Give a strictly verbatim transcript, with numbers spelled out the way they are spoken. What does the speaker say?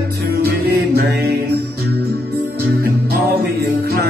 To remain? And are we inclined?